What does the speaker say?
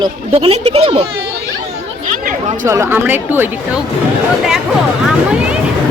দোকানের দিকে যাবো, চলো আমরা একটু ওই দিকটাও। দেখো আমি।